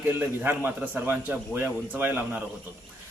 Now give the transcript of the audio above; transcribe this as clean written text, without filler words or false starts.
केलेलं विधान मात्र सर्वांच्या भुवया उंचवायला लावणारं होतं.